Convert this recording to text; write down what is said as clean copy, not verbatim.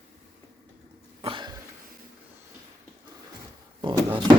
Oradan.